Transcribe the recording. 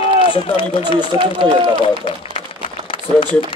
Przed nami będzie jeszcze tylko jedna walka. Słuchajcie,